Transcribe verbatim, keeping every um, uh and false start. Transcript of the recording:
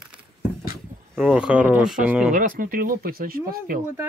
О, хороший, ну. Раз внутри лопается, значит, поспел. Ну вот, а.